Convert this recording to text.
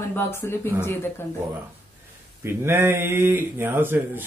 ബോക്സിൽ പിൻ ചെയ്തൊക്കെ പോകാം. പിന്നെ ഈ ഞാൻ.